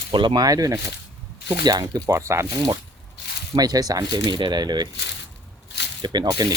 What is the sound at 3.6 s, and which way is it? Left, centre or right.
Speech, right.